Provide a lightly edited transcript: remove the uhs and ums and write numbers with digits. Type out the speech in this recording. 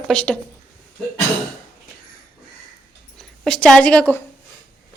First first ಚಾರ್ಜಿಗೆ ಹಾಕು.